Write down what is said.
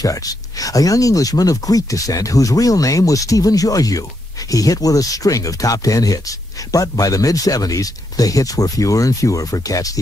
Charts. A young Englishman of Greek descent whose real name was Stephen Georgiou. He hit with a string of top 10 hits. But by the mid-70s, the hits were fewer and fewer for Cat Stevens.